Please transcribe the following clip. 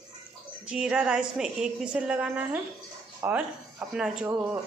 जीरा राइस में एक विसल लगाना है और अपना जो